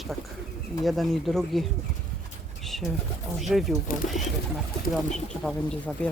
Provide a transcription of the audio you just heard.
Tak jeden i drugi się ożywił, bo już się martwiłam, że trzeba będzie zabierać.